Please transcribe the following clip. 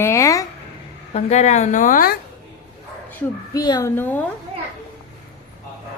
ಬಂಗಾರ ಅವನು, ಶುಬ್ಬಿ ಅವನು.